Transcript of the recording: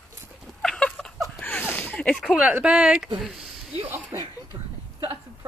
It's called out the bag. You are very brave. That's